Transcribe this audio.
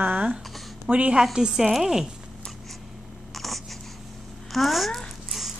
What do you have to say? Huh?